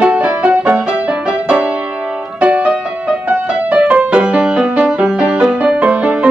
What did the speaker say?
(no speech)